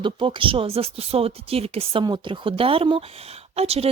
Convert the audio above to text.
Буду поки що застосовувати тільки саму триходерму, а через